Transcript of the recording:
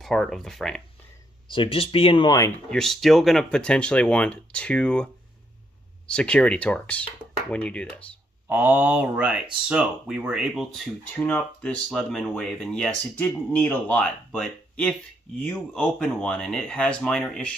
Part of the frame. So just be in mind, you're still gonna potentially want two security Torx when you do this. All right, so we were able to tune up this Leatherman Wave, and yes, it didn't need a lot, but if you open one and it has minor issues,